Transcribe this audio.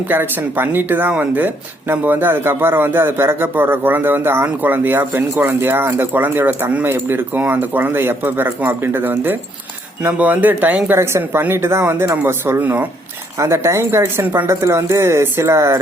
Correction பண்ணிட்டு தான் வந்து நம்ம வந்து அதுக்கப்புறம் வந்து அது பிறக்க போகிற குழந்தை வந்து ஆண் குழந்தையா பெண் குழந்தையா, அந்த குழந்தையோட தன்மை எப்படி இருக்கும், அந்த குழந்தை எப்போ பிறக்கும் அப்படின்றத வந்து நம்ம வந்து டைம் கரெக்ஷன் பண்ணிட்டு தான் வந்து நம்ம சொல்லணும். அந்த டைம் கரெக்ஷன் பண்ணுறதுல வந்து சில